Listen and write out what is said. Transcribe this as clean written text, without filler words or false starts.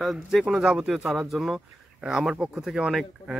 যে কোনো যাবতীয় চারার জন্য আমার পক্ষ থেকে অনেক।